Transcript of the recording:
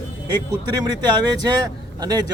એ કૃત્રિમ રીતે આવે છે અને.